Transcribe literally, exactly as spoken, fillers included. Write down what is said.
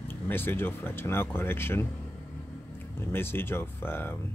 A message of fraternal correction, a message of um,